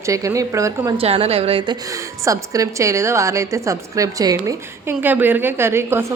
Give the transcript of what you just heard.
చేయకండి. ఇప్పటివరకు మన ఛానల్ ఎవరైతే సబ్స్క్రైబ్ చేయలేదో వాళ్ళైతే సబ్స్క్రైబ్ చేయండి. ఇంకా బీరకాయ కర్రీ కోసం.